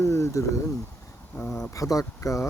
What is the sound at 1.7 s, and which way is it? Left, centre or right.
Speech, left.